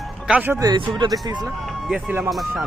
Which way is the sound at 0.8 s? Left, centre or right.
Right.